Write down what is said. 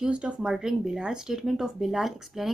Accused of murdering Bilal. Statement of Bilal explaining.